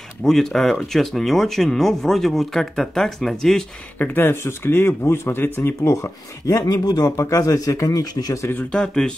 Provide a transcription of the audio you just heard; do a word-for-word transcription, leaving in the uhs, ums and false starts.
Будет, э, честно, не очень, но вроде будет как-то так. Надеюсь, когда я все склею, будет смотреться неплохо. Я не буду вам показывать конечный сейчас результат, то есть.